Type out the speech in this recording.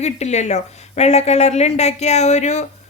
കിട്ടില്ലല്ലോ. വെള്ള കളറിൽ ഉണ്ടാക്കിയ ആ ഒരു